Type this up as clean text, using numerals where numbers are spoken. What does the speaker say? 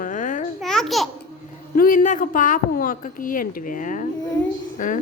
నాకే. నువ్వు ఇందాక పాపము అక్కకి అంటివే.